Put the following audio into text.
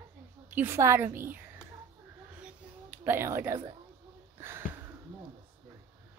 You flatter me. But no, it doesn't.